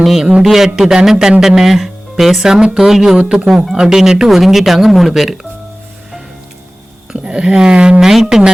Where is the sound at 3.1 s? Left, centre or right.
Right.